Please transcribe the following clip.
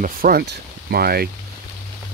The front, my